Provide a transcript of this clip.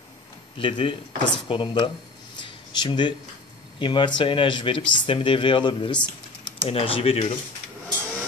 LED'i pasif konumda. Şimdi inverter'a enerji verip sistemi devreye alabiliriz. Enerji veriyorum.